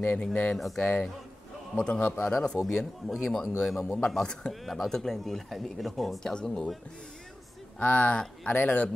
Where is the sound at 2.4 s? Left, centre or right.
Centre.